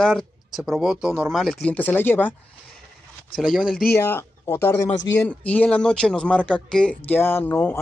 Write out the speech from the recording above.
Se probó todo normal, el cliente se la lleva en el día o tarde más bien, y en la noche nos marca que ya no.